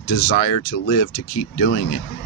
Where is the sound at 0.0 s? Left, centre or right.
Left.